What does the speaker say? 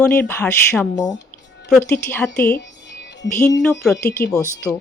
জীবনের ভারসাম্য, প্রতিটি হাতে ভিন্ন প্রতীকী বস্তু।